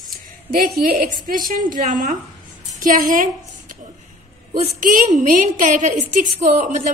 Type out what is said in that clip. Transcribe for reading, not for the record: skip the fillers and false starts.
देखिए, expression drama क्या है, उसकी मेन कैरेक्टरिस्टिक्स को मतलब।